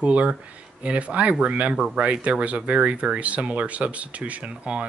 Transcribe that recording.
Cooler. And if I remember right, there was a very, very similar substitution on